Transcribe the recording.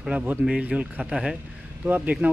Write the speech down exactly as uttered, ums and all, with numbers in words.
थोड़ा बहुत मेल जोल खाता है। तो आप देखना।